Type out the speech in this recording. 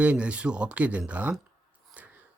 구해낼 수 없게 된다.